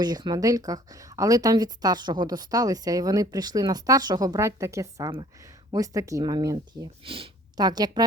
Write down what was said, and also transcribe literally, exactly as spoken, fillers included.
Модельках, але там від старшого досталися, і вони прийшли на старшого брати таке саме. Ось такий момент є. Так, як правильно.